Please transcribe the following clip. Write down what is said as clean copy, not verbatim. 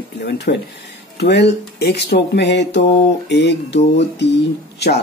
11 12, 12 एक स्ट्रोक में है तो 1 2 3 4।